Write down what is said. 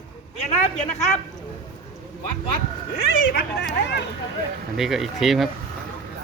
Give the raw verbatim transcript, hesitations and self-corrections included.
เปลี่ยนนะเปลี่ยนนะครับ วัดวัดเฮ้ยวัดไม่ได้แล้ว อันนี้ก็อีกทีมครับ